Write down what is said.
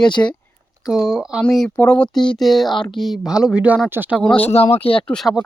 গেছে। তো আমি পরবর্তীতে আর কি ভালো ভিডিও আনার চেষ্টা করবো, শুধু আমাকে একটু সাপোর্ট।